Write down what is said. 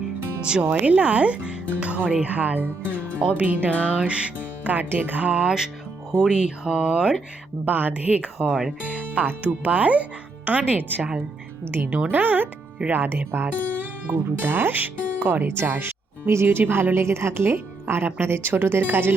জয়লাল ধরে হাল, অবিনাশ কাটে ঘাস, হরিহর বাঁধে ঘর, পাতুপাল আনে চাল, দীননাথ রাধে পাত, গুরুদাস করে চাষ। ভিডিওটি ভালো লেগে থাকলে আর আপনাদের ছোটদের কাজে।